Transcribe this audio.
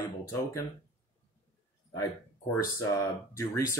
Token. I, of course, do research.